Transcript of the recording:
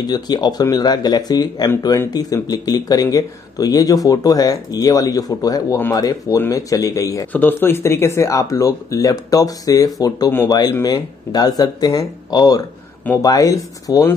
जो कि ऑप्शन मिल रहा है गैलेक्सी M20, simply click करेंगे तो ये जो फोटो है, ये वाली जो फोटो है वो हमारे फोन में चली गई है। तो दोस्तों इस तरीके से आप लोग लैपटॉप से फोटो मोबाइल में डाल सकते हैं और मोबाइल फोन।